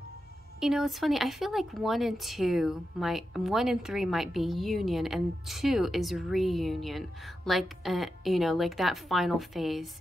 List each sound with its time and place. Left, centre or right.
0.6 s speech: centre